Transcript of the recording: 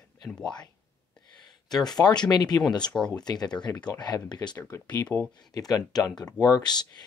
And why? There are far too many people in this world who think that they're going to be going to heaven because they're good people, they've done good works.